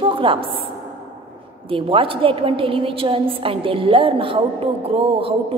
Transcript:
Programs. They watch that one televisions and they learn how to grow, how to.